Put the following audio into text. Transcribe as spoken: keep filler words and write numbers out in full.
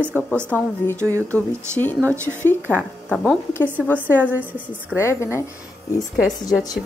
Que eu postar um vídeo, o YouTube te notificar, tá bom? Porque se você às vezes você se inscreve, né, e esquece de ativar